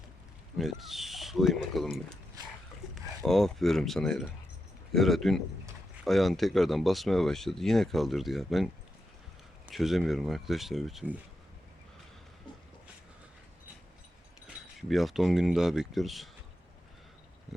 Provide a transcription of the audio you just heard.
Evet, sulayayım bakalım bir. Aferin sana Hera. Hera dün ayağını tekrardan basmaya başladı. Yine kaldırdı ya. Ben çözemiyorum arkadaşlar bir türlü. Şu bir hafta 10 gün daha bekliyoruz.